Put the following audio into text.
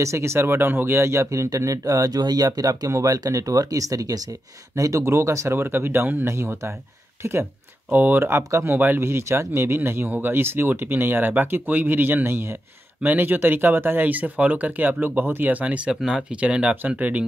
जैसे कि server down हो गया या फिर इंटरनेट जो है या फिर आपके मोबाइल का नेटवर्क, इस तरीके से। नहीं तो ग्रो का सर्वर कभी डाउन नहीं होता है, ठीक है। और आपका मोबाइल भी रिचार्ज में भी नहीं होगा, इसलिए OTP नहीं आ रहा है, बाकी कोई भी रीज़न नहीं है। मैंने जो तरीका बताया इसे फॉलो करके आप लोग बहुत ही आसानी से अपना future and option trading.